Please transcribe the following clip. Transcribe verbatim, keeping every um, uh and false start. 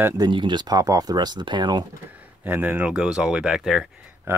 Then you can just pop off the rest of the panel, and then it'll goes all the way back there. Uh,